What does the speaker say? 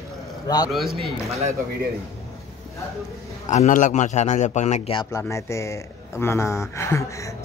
రోజుని మళ్ళీ ఒక వీడియో. అన్నోళ్ళకి మా ఛానల్ చెప్పగానే గ్యాప్లో అన్న అయితే మన.